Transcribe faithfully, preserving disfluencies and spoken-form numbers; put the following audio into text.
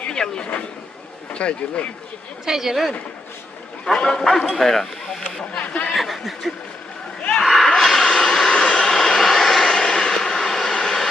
ใช่เจริญ ใช่เจริญ ใช่ล่ะ